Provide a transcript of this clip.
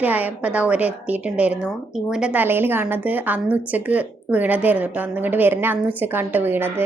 ആയപ്പോൾ ഇതാ ഓര് എത്തിയിട്ടുണ്ടായിരുന്നു. ഇവന്റെ തലയിൽ കാണുന്നത് അന്ന് ഉച്ചക്ക് വീണതായിരുന്നു കേട്ടോ. അന്ന് ഇങ്ങോട്ട് വരുന്ന അന്ന് ഉച്ചക്കാണ് കേട്ടോ വീണത്.